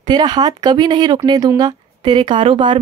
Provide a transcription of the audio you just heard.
तेरा हाथ कभी नहीं रुकने दूंगा, तेरे कारोबार।